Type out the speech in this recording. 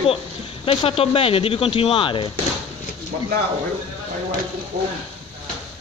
L'hai fatto bene, devi continuare. มัดหน้าออกให้ไวๆกลมๆ